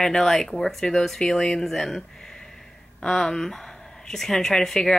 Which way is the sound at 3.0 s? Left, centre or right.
Centre.